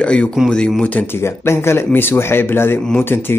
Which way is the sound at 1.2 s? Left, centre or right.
Left.